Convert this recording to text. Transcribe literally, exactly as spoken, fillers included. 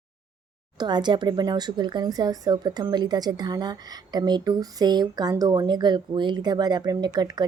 તો આજે આપણે બનાવશું ગલકાનું શાક. સૌપ્રથમ મેં લીધા છે ધાણા, ટમેટું, સેવ, કાંદો અને ગલકું. એ લીધા બાદ આપણે એમને કટ કરી.